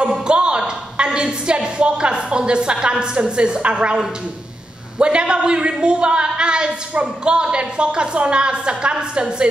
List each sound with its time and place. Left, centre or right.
0.0 s a woman's voice: right